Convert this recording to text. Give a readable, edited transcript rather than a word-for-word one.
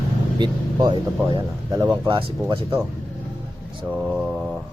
Bit po, ito po, yan. Dalawang klase po kasi to. So,